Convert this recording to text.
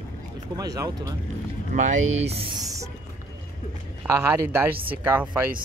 Ele ficou mais alto, né? Mas a raridade desse carro faz.